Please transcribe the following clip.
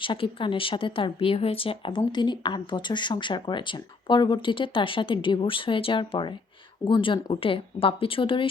শাকিব খানের সাথে তার বিয়ে হয়েছে এবং তিনি 8 বছর সংসার করেছেন। পরবর্তীতে তার সাথে ডিভোর্স হয়ে যাওয়ার পরে গুঞ্জন উঠে বাপ্পি চৌধুরীর।